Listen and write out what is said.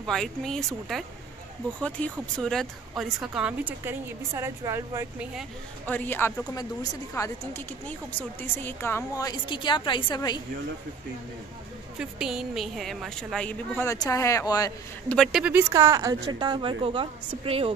White में ये suit है, बहुत ही खूबसूरत। और इसका काम भी चेक करें, ये भी सारा ज्वेल वर्क में है। और ये आप लोग को मैं दूर से दिखा देती हूँ कि कितनी खूबसूरती से ये काम हुआ। इसकी क्या प्राइस है भाई? ये वाला 15 में है। 15 में है माशाल्लाह। ये भी बहुत अच्छा है। और दुपट्टे पे भी इसका चट्टा वर्क होगा, स्प्रे होगा।